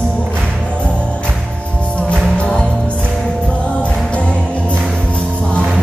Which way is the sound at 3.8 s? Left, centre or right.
Left.